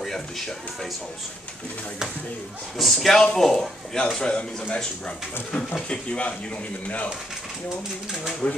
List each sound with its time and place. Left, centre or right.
2.8 s a man's voice: centre
4.2 s speech: left
8.4 s speech: left